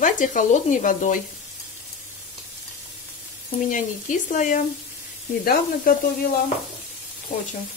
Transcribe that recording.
Заливайте холодной водой. У меня не кислая, недавно готовила. Очень.